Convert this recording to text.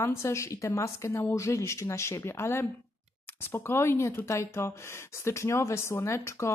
Pancerz i tę maskę nałożyliście na siebie, ale spokojnie tutaj to styczniowe słoneczko.